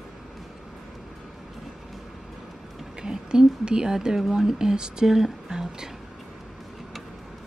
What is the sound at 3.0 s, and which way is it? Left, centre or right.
Speech, centre.